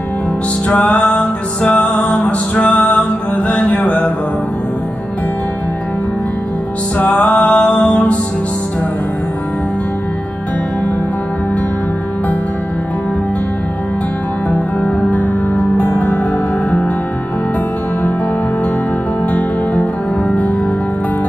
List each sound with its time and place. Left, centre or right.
0.7 s music: left
7.0 s music: left
7.3 s mantra: left
14.8 s music: left
19.3 s music: left